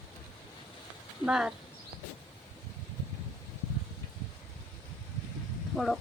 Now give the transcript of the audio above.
12. થોડોક.